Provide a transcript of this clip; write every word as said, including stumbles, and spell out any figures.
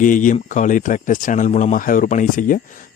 AM காலை tractors channel மூலமாக விற்பனை செய்ய.